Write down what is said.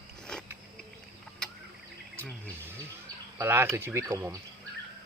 ปลาร้าคือชีวิตของผม